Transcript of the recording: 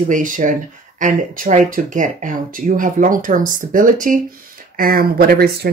Situation and try to get out. You have long-term stability, and whatever is